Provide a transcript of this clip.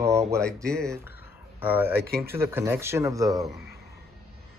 What I did, I came to the connection of the